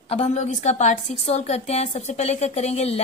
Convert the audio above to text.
अब हम लोग इसका पार्ट 6 सॉल्व करते हैं। सबसे पहले क्या करेंगे,